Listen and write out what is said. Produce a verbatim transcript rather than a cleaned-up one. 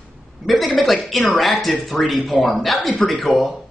Maybe they can make like interactive three D porn. That'd be pretty cool.